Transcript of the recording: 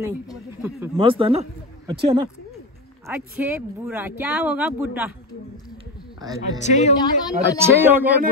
नहीं। मस्त है ना, अच्छे है ना? अच्छे बुरा क्या होगा बुढ़ा? अच्छे ही होंगे। अच्छे ही होंगे।